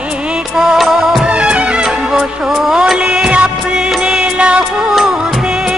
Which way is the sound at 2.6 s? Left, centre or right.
Centre.